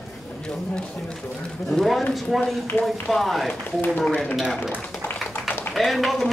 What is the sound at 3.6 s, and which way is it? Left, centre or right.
Speech, left.